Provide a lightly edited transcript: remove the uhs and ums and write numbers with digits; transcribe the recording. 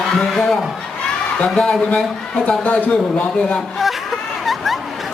เพลงได้ป่ะ จำได้ใช่ไหมถ้าจำได้ช่วยผมร้องด้วยนะ